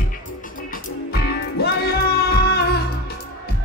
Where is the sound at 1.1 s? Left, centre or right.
Left.